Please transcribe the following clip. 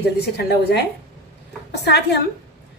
जल्दी से ठंडा हो जाए। और साथ ही हम